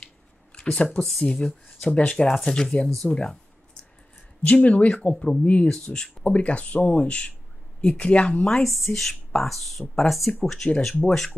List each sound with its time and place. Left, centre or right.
0.0 s a sound: centre
1.2 s speech: centre
4.4 s speech: left
8.5 s speech: centre